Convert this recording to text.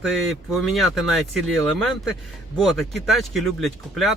Поміняти навіть цілі елементи, бо такі тачки люблять купляти.